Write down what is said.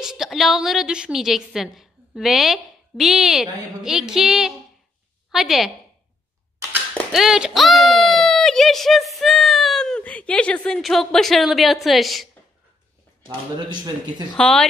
Hiç lavlara düşmeyeceksin. Ve 1, 2, hadi. 3. Aa, yaşasın. Yaşasın, çok başarılı bir atış. Lavlara düşmedik, getir. Harika.